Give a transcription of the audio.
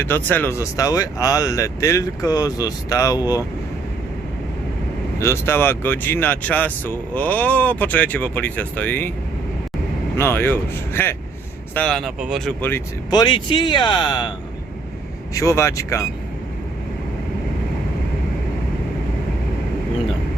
Do celu zostały, ale tylko została godzina czasu. O, poczekajcie, bo policja stoi. No już. He. Stała na poboczu policji. Policja! Słowaczka. No.